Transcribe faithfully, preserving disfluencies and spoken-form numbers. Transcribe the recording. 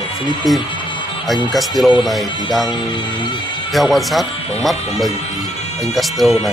Philippines. Anh Castillo này thì đang theo quan sát bằng mắt của mình thì anh Castillo này.